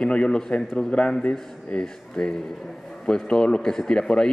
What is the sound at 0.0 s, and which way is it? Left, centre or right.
A man's voice, centre.